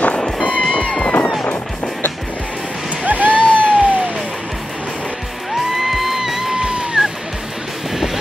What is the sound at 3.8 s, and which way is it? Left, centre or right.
Music, right.